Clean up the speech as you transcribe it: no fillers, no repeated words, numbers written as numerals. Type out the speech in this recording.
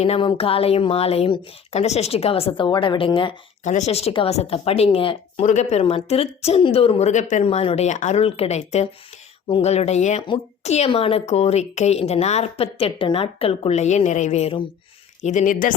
தினமும் காலையும் மாலையும் கந்தசஷ்டி கவசத்தை ஓட விடுங்க. கந்தசஷ்டி கவசத்தை படிங்க. முருகப்பெருமான், திருச்செந்தூர் முருகப்பெருமானுடைய அருள் கிடைத்து உங்களுடைய முக்கியமான கோரிக்கை இந்த 48 நாட்களுக்குள்ளேயே நிறைவேறும். இது.